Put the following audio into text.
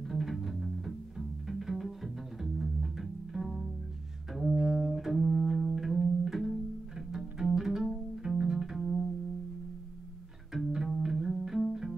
(no speech)